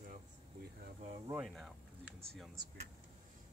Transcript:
We have Roy now, as you can see on the screen.